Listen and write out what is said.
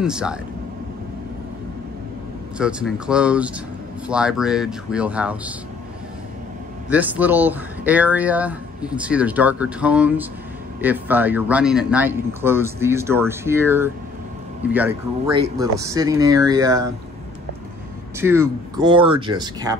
Inside. So it's an enclosed flybridge wheelhouse. This little area, you can see there's darker tones. If you're running at night, you can close these doors here. You've got a great little sitting area. Two gorgeous cap.